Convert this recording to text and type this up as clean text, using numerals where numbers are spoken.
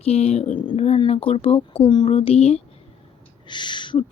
রান্না করব কুমড়ো দিয়ে।